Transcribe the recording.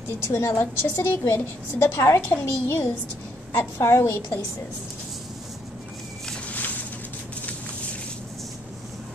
To an electricity grid so the power can be used at faraway places.